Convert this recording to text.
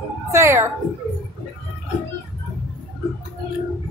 Fair.